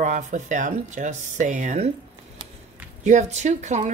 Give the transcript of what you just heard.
Off with them, just saying. You have two counters.